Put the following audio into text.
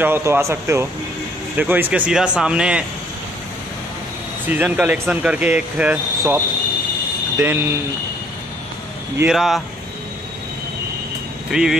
चाहो तो आ सकते हो। देखो इसके सीधा सामने सीजन कलेक्शन करके एक है शॉप। Then ये रहा थ्री।